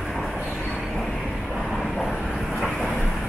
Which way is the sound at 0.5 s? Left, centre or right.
Centre.